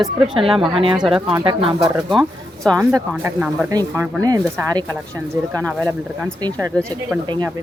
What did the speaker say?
டிஸ்கிரிப்ஷனில் மகன்யாஸோட contact number இருக்கும். So அந்த காண்டாக்ட் நம்பருக்கு நீங்கள் கான்டாக்ட் பண்ணி இந்த சாரீ கலெக்ஷன்ஸ் இருக்கான்னு, அவைலபிள் இருக்கான்னு ஸ்க்ரீன்ஷாட் எடுத்து செக் பண்ணிட்டீங்க அப்படின்னா.